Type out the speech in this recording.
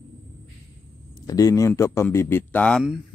Jadi ini untuk pembibitan.